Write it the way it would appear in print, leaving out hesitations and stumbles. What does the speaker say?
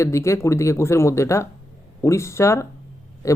দিকে 20 থেকে 21-এর মধ্যে এটা উড়িষ্যার।